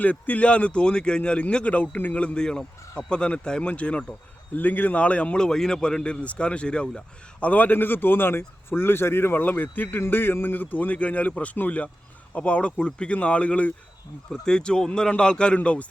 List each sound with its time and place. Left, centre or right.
0.0 s a man's voice: left
2.2 s a man's voice: centre
4.5 s a man's voice: left
5.5 s a man's voice: centre; by 13.7 s left
14.4 s a man's voice: centre